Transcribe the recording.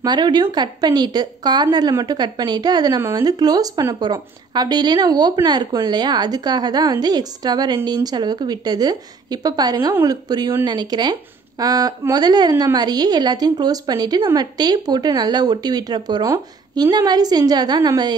மறுபடியும் கட் பண்ணிவிட்டு கார்னரில் மட்டும் கட் பண்ணிவிட்டு அதை நம்ம வந்து க்ளோஸ் பண்ண போகிறோம். அப்படி இல்லைன்னா ஓப்பனாக இருக்கும் இல்லையா, அதுக்காக தான் வந்து எக்ஸ்ட்ராவாக 2 இன்ச் அளவுக்கு விட்டது. இப்போ பாருங்கள், உங்களுக்கு புரியும்னு நினைக்கிறேன். முதல்ல இருந்த மாதிரியே எல்லாத்தையும் க்ளோஸ் பண்ணிவிட்டு நம்ம டேப் போட்டு நல்லா ஒட்டி விட்டுற போகிறோம். இந்த மாதிரி செஞ்சால் தான் நம்ம